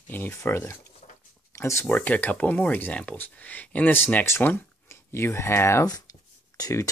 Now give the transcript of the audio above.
any further. Let's work a couple more examples. In this next one, you have 2